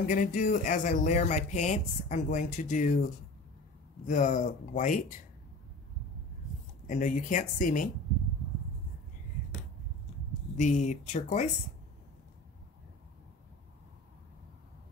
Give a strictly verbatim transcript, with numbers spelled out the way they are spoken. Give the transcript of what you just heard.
I'm gonna do, as I layer my paints, I'm going to do the white. I know you can't see me. The turquoise.